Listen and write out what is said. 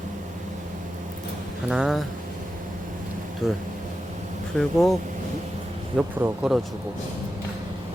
하나, 둘 풀고 옆으로 걸어주고.